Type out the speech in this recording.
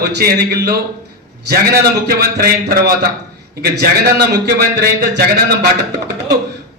వచ్చే ఎన్నికల్లో జగనన్న ముఖ్యమంత్రి అయిన తర్వాత, ఇంకా జగనన్న ముఖ్యమంత్రి అయితే జగనన్న బట్ట.